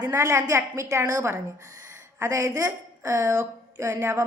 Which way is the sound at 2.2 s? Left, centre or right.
Right.